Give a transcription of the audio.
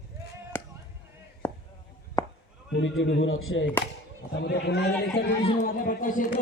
पुढील चेंडू घेऊन अक्षय. आता मात्र पुन्हा एकदा लेगसाईडच्या दिशेने मारला फटका, क्षेत्र.